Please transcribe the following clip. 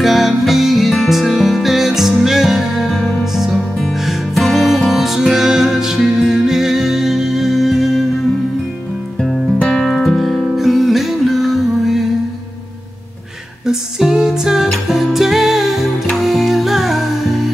Got me into this mess. Oh, fools rushing in, and they know it. The seeds of the dandelion.